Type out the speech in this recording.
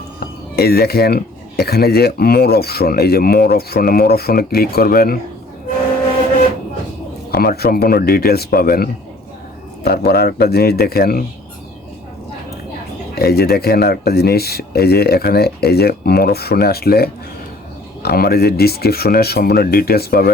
এই দেখেন এখানে যে মোর অপশন, এই যে মোর অপশনে ক্লিক করবেন, আমার সম্পূর্ণ ডিটেলস পাবেন। তারপর আরেকটা জিনিস দেখেন, এই যে দেখেন আরেকটা জিনিস, এই যে এখানে এই যে মোর অপশনে আসলে আমার এই যে ডিসক্রিপশনে সম্পূর্ণ ডিটেলস পাবেন।